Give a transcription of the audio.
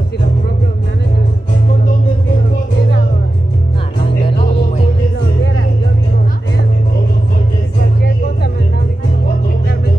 Si los propios managers, si los viera ahora. Ah, no, yo no, bueno. Si los viera, yo digo, si cualquier cosa me andaban diciendo, oh, que Carmen.